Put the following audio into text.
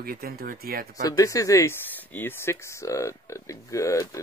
Get into it yet. So this is a six.